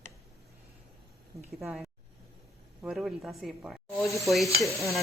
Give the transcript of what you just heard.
இன்றைக்கி தான் வறுவல் தான் செய்ய போகிறேன். ஓஜி போயிடுச்சு. அதனால்.